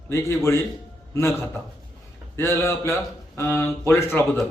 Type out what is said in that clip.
एकही गोळी न खाता. ते झालं आपल्या कोलेस्ट्रॉलबद्दल.